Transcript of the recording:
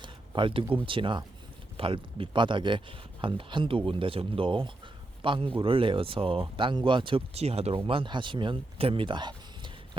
발뒤꿈치나 발 밑바닥에 한두 군데 정도 빵구를 내어서 땅과 접지하도록만 하시면 됩니다.